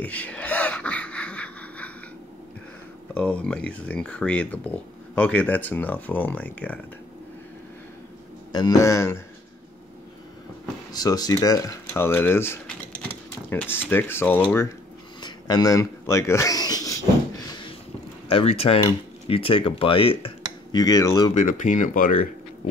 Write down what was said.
Oh my, this is incredible. Okay, that's enough. Oh my god. And then, so see that? How that is? And it sticks all over. And then, like, every time you take a bite, you get a little bit of peanut butter.